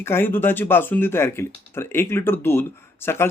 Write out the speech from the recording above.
काही दुधाची बासुंदी तयार केली तर 1 लिटर दूध सकाळच्या.